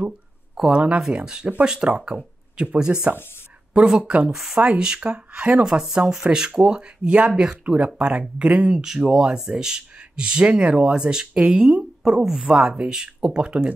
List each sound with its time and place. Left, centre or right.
0.7 s speech: right
4.3 s speech: centre
4.6 s speech: centre
5.7 s speech: centre
8.7 s speech: centre
12.0 s speech: centre
12.4 s speech: centre